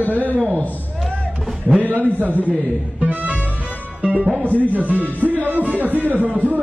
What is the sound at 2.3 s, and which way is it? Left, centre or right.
Speech, left.